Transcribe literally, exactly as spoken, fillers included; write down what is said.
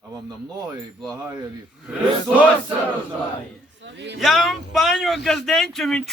А вам на многое і благає літ. Христос рождає! Я вам, паню газденцю.